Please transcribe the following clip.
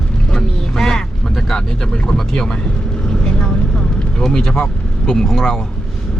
มีค่ะ บรรยากาศนี้จะมีคนมาเที่ยวไหม มีแต่เราหรือเปล่า หรือว่ามีเฉพาะกลุ่มของเรา